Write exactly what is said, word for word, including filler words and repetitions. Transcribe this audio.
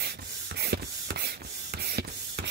(no speech)